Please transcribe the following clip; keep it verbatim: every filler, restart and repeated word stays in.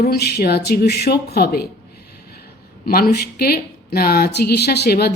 চিকিৎসক হবে, মানুষকে চিকিৎসা সেবা।